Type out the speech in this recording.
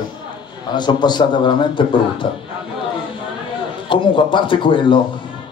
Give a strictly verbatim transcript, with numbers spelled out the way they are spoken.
Ma la sono passata veramente brutta. Comunque, a parte quello,